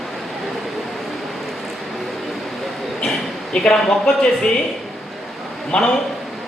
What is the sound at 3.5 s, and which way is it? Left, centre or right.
Speech, centre.